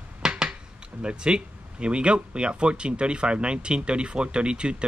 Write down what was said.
And let's see. Here we go. We got 14, 35, 19, 34, 32,